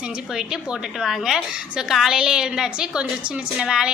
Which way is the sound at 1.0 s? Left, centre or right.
Centre.